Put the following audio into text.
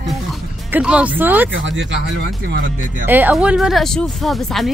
كنت مبسوط؟ الحديقة حلوة، انت ما رديتي. إيه أول مرة اشوفها، بس عاملين.